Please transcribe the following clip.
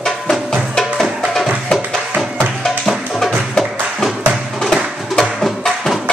(no speech)